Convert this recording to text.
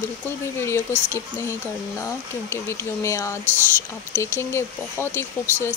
बिल्कुल भी वीडियो को स्किप नहीं करना, क्योंकि वीडियो में आज आप देखेंगे बहुत ही खूबसूरत।